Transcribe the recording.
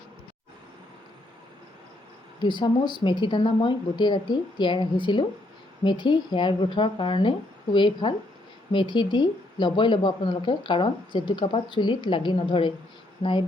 2 চামুচ মেথি দানা মই গোটেই ৰাতি তিয়াই ৰাখিছিলোঁ। মেথি হেয়াৰ গ্ৰ'থৰ কাৰণে খুবেই ভাল। মেথি দি ল'বই ল'ব আপোনালোকে, কাৰণ জেতুকা পাত চুলিত লাগি নধৰে। নাইবা।